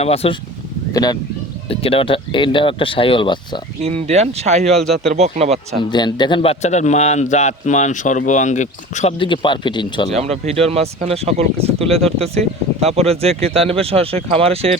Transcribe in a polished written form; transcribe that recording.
বাছুর এটা একটা শাহিওয়াল বাচ্চা, ইন্ডিয়ান শাহিওয়াল জাতের বকনা বাচ্চা। দেখেন বাচ্চাটার মান, জাত মান, সর্বাঙ্গে সব দিকে পারফেক্ট ইনশাল্লাহ। আমরা ভিডিওর মাঝখানে সকল কিছু তুলে ধরতেছি, তারপরে যে ক্রেতা নেবে সরাসরি খামারে সে।